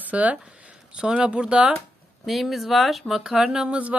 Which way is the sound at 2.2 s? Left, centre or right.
Centre.